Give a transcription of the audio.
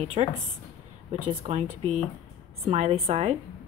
Matrix, which is going to be smiley side.